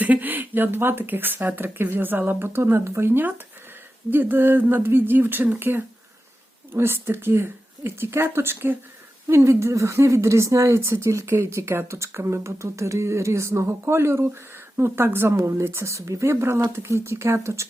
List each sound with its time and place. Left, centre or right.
0.0 s speech: right